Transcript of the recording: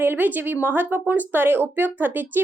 Railway જેવી મહત્વપૂર્ણ સ્તરે ઉપયોગ થતી ચીપ.